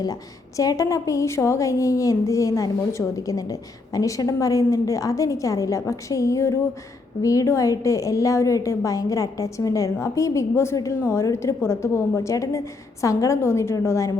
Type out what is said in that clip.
ചേട്ടൻ അപ്പോൾ ഈ ഷോ കഴിഞ്ഞ് കഴിഞ്ഞാൽ എന്ത് ചെയ്യുന്ന അനുമോൾ ചോദിക്കുന്നുണ്ട്. മനീഷേട്ടൻ പറയുന്നുണ്ട് അതെനിക്കറിയില്ല, പക്ഷേ ഈ ഒരു വീടുമായിട്ട് എല്ലാവരുമായിട്ട് ഭയങ്കര അറ്റാച്ച്മെന്റ് ആയിരുന്നു. അപ്പോൾ ഈ ബിഗ് ബോസ് വീട്ടിൽ നിന്ന് ഓരോരുത്തർ പുറത്ത് പോകുമ്പോൾ ചേട്ടന് സങ്കടം തോന്നിയിട്ടുണ്ടോ എന്ന് അനുമോൾ.